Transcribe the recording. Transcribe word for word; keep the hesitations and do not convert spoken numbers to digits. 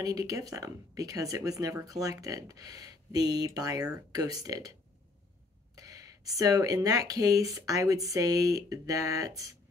To give them because it was never collected. The buyer ghosted. So in that case, I would say that.